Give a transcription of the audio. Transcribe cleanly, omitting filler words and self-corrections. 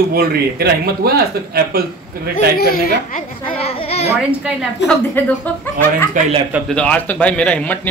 बोल रही है, तेरा हिम्मत हुआ है आज तक एप्पल टाइप करने का? ऑरेंज का ही लैपटॉप दे दो। ऑरेंज का ही लैपटॉप दे दो। आज तक भाई मेरा हिम्मत नहीं।